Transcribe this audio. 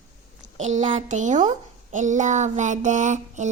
எல்லாத்தையும் எல்லா விதை.